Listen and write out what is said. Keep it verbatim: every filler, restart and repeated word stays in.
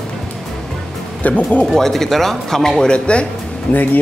で、ボコボコ沸いてきたら卵入れてネギ。